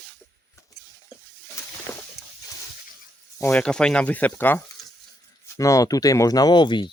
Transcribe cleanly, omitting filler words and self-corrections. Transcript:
O, jaka fajna wysepka. No, tutaj można łowić.